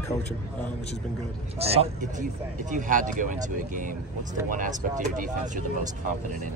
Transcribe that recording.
Coach him, which has been good. If you had to go into a game, what's the one aspect of your defense you're the most confident in?